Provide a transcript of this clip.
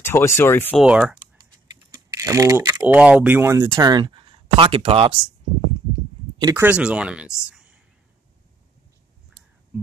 Toy Story 4, and we'll all be wanting to turn Pocket Pops into Christmas ornaments.